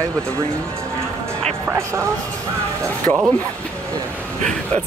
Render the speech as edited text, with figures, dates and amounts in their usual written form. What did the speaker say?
With the ring. My precious. Gollum? Yeah. That's